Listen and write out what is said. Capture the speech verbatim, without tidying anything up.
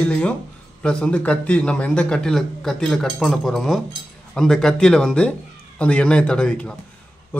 கையிலையும் ப்ளஸ் வந்து கத்தி, நம்ம எந்த கத்தியில் கத்தியில் கட் பண்ண போகிறோமோ அந்த கத்தியில் வந்து அந்த எண்ணெயை தடவிக்கலாம்.